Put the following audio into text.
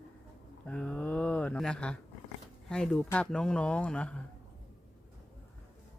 เออนะคะ ให้ดูภาพน้องๆนะคะ